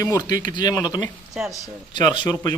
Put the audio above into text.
ही मूर्ती किती आहे म्हणा तुम्ही? 400. 400 रुपयाची.